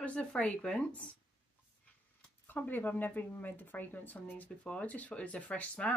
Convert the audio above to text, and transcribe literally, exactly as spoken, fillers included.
Was the fragrance. Can't believe I've never even read the fragrance on these before. I just thought it was a fresh smell.